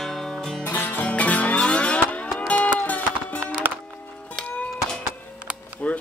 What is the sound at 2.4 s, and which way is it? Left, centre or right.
Music, left.